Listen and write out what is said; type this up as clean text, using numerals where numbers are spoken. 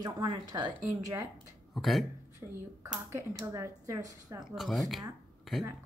You don't want it to inject. Okay. So you cock it until there's that little Click. Snap. Okay.